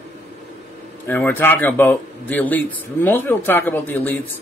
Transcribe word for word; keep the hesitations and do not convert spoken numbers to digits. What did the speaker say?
And we're talking about the elites. Most people talk about the elites.